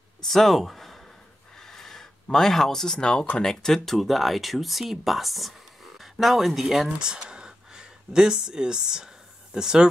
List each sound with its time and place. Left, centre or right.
0.2 s speech: centre
1.6 s snort: centre
2.2 s speech: centre
7.0 s a sound: centre